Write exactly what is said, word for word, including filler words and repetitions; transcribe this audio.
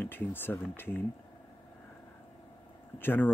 nineteen seventeen, General.